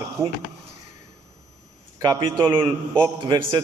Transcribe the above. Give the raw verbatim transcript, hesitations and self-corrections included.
Marcu, capitolul opt, versetul